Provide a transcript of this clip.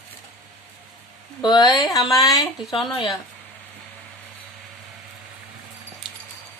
Boy, Amai di sono ya.